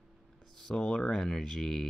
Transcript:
Solar energy.